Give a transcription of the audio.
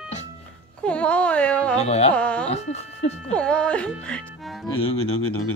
고마워요, 이거야? 아빠. 고마워요. 너그.